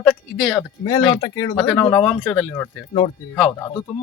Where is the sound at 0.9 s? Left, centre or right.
Centre.